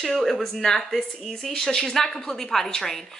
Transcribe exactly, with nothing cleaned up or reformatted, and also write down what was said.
It was not this easy. So she's not completely potty trained.